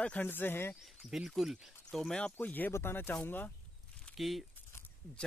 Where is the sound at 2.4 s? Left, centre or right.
Left.